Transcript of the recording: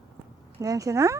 Leng se na?